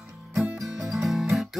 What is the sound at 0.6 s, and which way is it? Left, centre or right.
Music, centre.